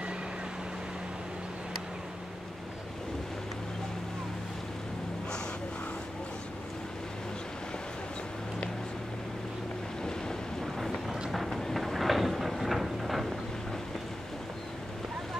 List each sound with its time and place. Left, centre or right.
10.0 s boat: centre
11.2 s boat: centre
11.5 s vehicle: centre